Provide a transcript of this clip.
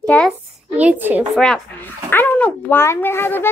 Best YouTube forever. I don't know why I'm gonna have the best.